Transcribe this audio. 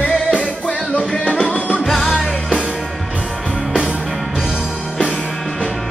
Quello che non hai.